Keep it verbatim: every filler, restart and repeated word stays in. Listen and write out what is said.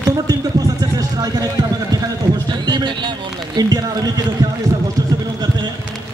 दोनों टीम के पास अच्छे अच्छे स्ट्राइकर। एक तरफ अगर देखा जाए तो हॉस्टल टीम है, इंडियन आर्मी के जो खिलाड़ी सब हॉस्टल से बिलोंग करते हैं।